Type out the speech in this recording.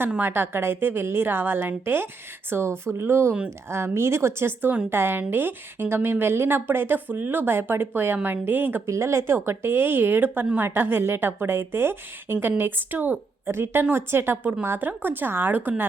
అనమాట అక్కడైతే వెళ్ళి రావాలంటే. సో, ఫుల్లు మీదికొచ్చేస్తూ ఉంటాయండి. ఇంకా మేము వెళ్ళినప్పుడైతే ఫుల్లు భయపడిపోయామండి. ఇంకా పిల్లలైతే ఒకటే ఏడుపనమాట వెళ్ళేటప్పుడైతే. ఇంకా నెక్స్ట్ రిటర్న్ వచ్చేటప్పుడు మాత్రం కొంచెం ఆడుకున్నారు.